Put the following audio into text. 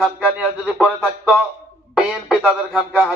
খানকা নিয়ে যদি পড়ে থাকতো, বিএনপি তাদের খানকা।